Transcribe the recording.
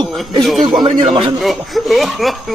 Ese te ko amar ngira masan.